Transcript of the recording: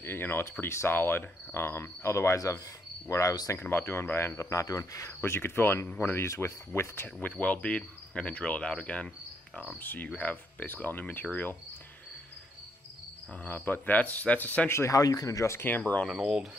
You know, it's pretty solid. Otherwise, what I was thinking about doing, but I ended up not doing, was you could fill in one of these with weld bead and then drill it out again. So you have basically all new material. But that's essentially how you can adjust camber on an old